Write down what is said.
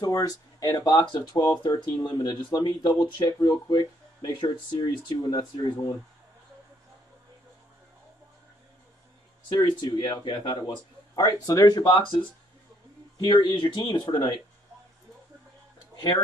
Tours and a box of 12-13 Limited. Just let me double check real quick. Make sure it's Series 2 and not Series 1. Series 2, yeah, okay, I thought it was. All right, so there's your boxes. Here is your teams for tonight. Harry.